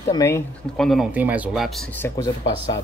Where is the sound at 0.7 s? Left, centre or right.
Centre.